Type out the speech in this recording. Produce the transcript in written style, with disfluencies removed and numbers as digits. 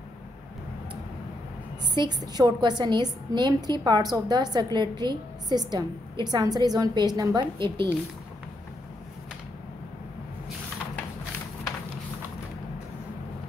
Sixth short question is, name three parts of the circulatory system. Its answer is on page number 18.